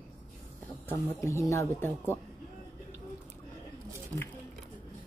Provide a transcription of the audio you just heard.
Kamot ng hinaw bitaw ko.